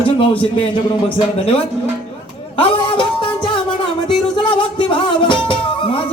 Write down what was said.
अर्जुन भाऊ शिंदे यांच्याकडून बक्षीस, धन्यवाद. अवया भक्तांच्या मनामध्ये रुजला भक्तिभाव. माझ्या.